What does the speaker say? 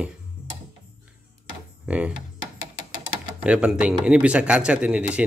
Nih. Ini penting. Ini bisa kanset ini di sini.